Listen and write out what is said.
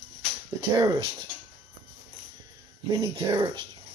The terrorist. Mini terrorist.